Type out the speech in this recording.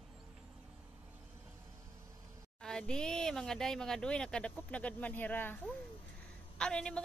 Adi, mga day, mga doy, nakadakop na gad man hira. Ano ini, mga